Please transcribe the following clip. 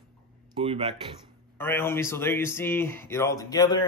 We'll be back. All right, homie, so there you see it all together.